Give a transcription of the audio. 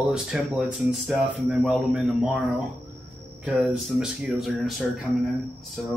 All those templates and stuff, and then weld them in tomorrow because the mosquitoes are going to start coming in. So.